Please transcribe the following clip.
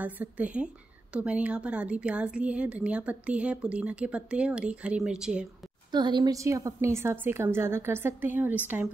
सकते हैं। तो मैंने यहाँ पर आधी प्याज ली है, धनिया पत्ती है, पुदीना के पत्ते हैं और एक हरी मिर्ची है। तो हरी मिर्ची आप अपने हिसाब से कम ज़्यादा कर सकते हैं। और इस टाइम।